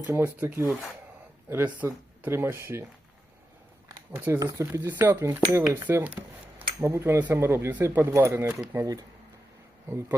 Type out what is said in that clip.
Потім ось такі от резцетримачі. Оцей за 150, він цілий, все, мабуть, вони саморобні. Цей подварений тут, мабуть.